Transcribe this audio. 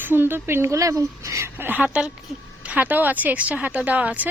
সুন্দর প্রিন্টগুলো এবং হাতাও আছে, এক্সট্রা হাতা দেওয়া আছে।